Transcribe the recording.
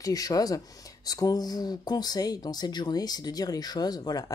Les choses. Ce qu'on vous conseille dans cette journée, c'est de dire les choses, voilà.